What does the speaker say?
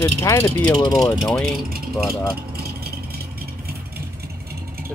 It'd kind of be a little annoying, but